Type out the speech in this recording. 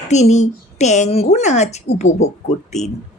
তিনি ট্যাঙ্গো নাচ উপভোগ করতেন।